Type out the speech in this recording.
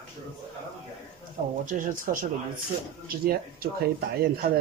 哦，我这是测试了一次，直接就可以打印它的。